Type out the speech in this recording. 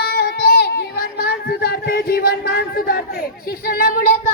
होते? जीवनमान सुधारते, जीवनमान सुधारते. शिक्षणामुळे.